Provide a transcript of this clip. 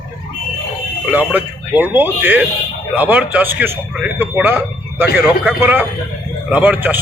তাহলে আমরা বলবো যে রাবার চাষকে সম্প্রসারিত করা, তাকে রক্ষা করা, রাবার চাষ।